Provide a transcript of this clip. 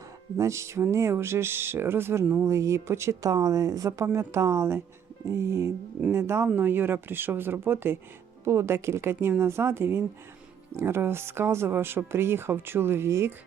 Значить, вони вже ж розвернули її, почитали, запам'ятали. І недавно Юра прийшов з роботи, було декілька днів назад, і він розказував, що приїхав чоловік.